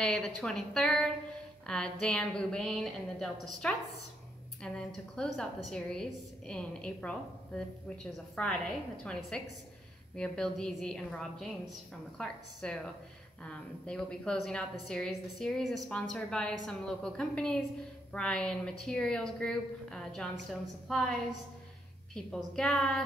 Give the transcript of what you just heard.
The 23rd, Dan Bubane and the Delta Struts. And then to close out the series in April, which is a Friday, the 26th, we have Bill Deasy and Rob James from the Clarks. So they will be closing out the series. The series is sponsored by some local companies, Bryan Materials Group, Johnstone Supplies, People's Gas.